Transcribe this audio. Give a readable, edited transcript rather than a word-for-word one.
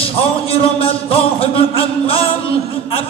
Şair و مداح معمم.